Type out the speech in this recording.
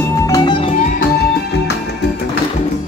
(no speech)